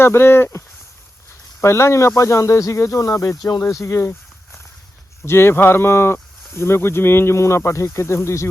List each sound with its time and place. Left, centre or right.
0.0 s speech: left
1.6 s speech: left
5.2 s speech: left